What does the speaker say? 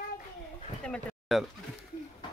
Cuidado.